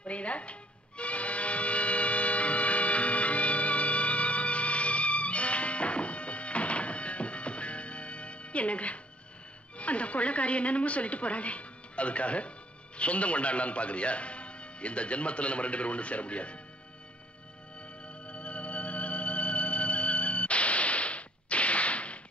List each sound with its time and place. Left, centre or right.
0.0 s music: left
9.8 s a woman's voice: left
18.2 s music: left